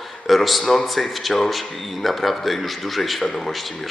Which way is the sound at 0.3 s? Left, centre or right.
Centre.